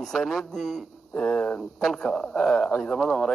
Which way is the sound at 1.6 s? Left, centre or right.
Centre.